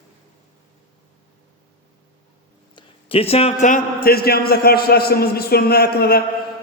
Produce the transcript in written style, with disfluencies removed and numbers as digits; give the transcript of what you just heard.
Geçen hafta tezgahımıza karşılaştığımız bir sorunlar hakkında da